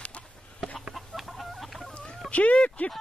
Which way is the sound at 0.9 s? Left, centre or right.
Centre.